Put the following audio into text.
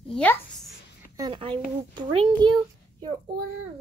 Yes, and I will bring you your order.